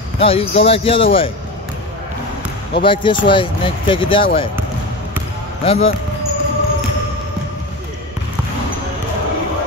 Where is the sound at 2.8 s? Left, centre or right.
Centre.